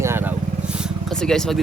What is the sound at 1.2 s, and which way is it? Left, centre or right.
Speech, centre.